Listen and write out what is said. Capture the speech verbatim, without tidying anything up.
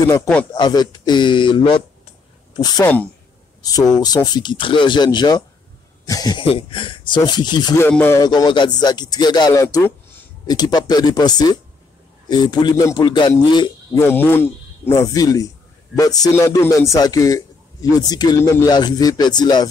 Nan kont avèk e lòt pou fanm. So, son fi ki trè jènjan. Son fi ki vrèman, kòman ka di sa, ki trè galan tou, e ki pa pè depanse, e pou li menm pou l ganye yon moun nan vi li. But se nan domèn sa ke yo di ke li menm li arive pèdi lavi.